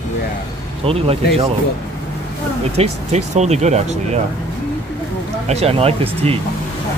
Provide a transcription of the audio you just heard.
Yeah. Totally like a Jello. Tastes good. It tastes totally good actually, yeah. Actually, I like this tea.